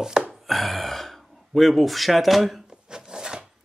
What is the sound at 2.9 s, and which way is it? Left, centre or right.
Filing, centre.